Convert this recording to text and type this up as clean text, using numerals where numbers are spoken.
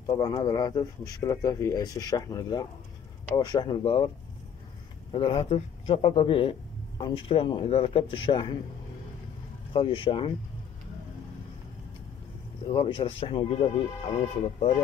طبعا هذا الهاتف مشكلته في IC الشحن والإقلاع أو الشحن ال power. هذا الهاتف شغال طبيعي، المشكلة انه إذا ركبت الشاحن خارج الشاحن تظل إشارة الشحن موجودة في علامة البطارية.